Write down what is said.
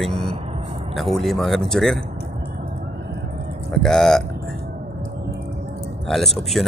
Ring nahuli mga kadventurer. Maka halas option.